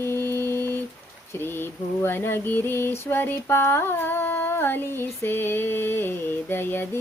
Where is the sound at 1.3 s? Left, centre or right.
Left.